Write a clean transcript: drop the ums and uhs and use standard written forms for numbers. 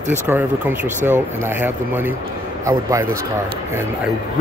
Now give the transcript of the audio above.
If this car ever comes for sale and I have the money, I would buy this car. And I